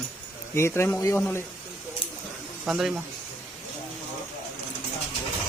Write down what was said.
I-try mo i-on ulit. Pandray mo.